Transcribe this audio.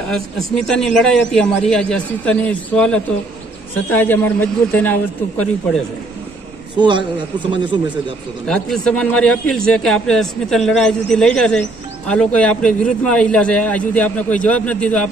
અસ્મિતાની લડાઈ હતી અમારી. આજે અસ્મિતાની સવાલ હતો, છતાં આજે અમારે મજબૂર થઈને આ વસ્તુ કરવી પડે છે. શું રાજપૂત સમાજને શું મેસેજ આપશો તમે? રાજપૂત સમાજ મારી અપીલ છે કે આપણે અસ્મિતાની લડાઈ આજ સુધી લડ્યા છે, આ લોકોએ આપણે વિરુદ્ધમાં આવેલા છે, આજ સુધી આપણે કોઈ જવાબ નથી દીધો.